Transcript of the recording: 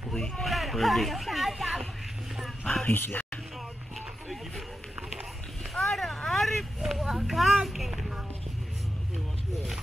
Uy, pwede. Ah, ayun sila. არა, არ იპოვა, გააკეთა.